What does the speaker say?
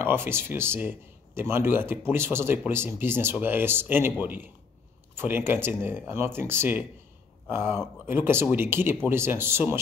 Ɔfis fil se di man du rayt. Di polis, fɔs, nɔto di polis in biznɛs fɔ go arɛst ɛnibɔdi fɔ dɛn kayn tin de. A nɔ tink se, i luk lɛk se wi de gi di polis dɛn so mɔch.